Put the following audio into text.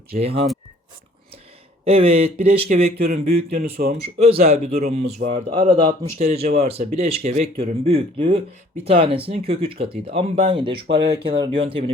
Ceyhan. Evet, bileşke vektörün büyüklüğünü sormuş. Özel bir durumumuz vardı. Arada 60 derece varsa bileşke vektörün büyüklüğü bir tanesinin kök 3 katıydı. Ama ben yine de şu paralel kenar yöntemini